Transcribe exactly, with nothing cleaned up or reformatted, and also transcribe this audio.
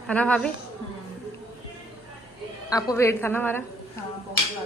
है ना भाभी? आपको वेट था ना हमारा? हाँ, बहुत।